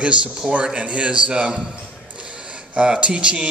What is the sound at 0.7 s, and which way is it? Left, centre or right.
Speech, right.